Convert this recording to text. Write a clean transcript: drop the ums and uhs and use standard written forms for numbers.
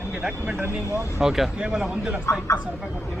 ನಿಮಗೆ document running. ಕೇವಲ 1,20,000 ರೂಪಾಯಿ ಕೊಡ್ತೀವಿ.